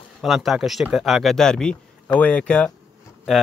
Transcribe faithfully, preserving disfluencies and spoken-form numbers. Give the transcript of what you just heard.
بەڵام تاکە شتێک کە ئاگادار بی ئەوەیە کە.